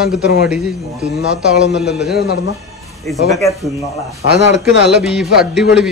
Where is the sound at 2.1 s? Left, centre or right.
Left.